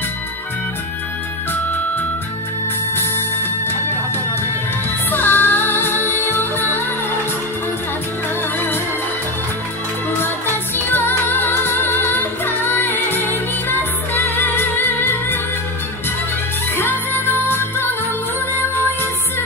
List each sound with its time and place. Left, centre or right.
1.5 s music: left
5.1 s music: left
10.2 s music: left
16.7 s music: left